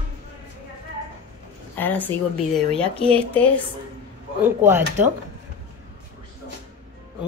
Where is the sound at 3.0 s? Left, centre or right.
Centre.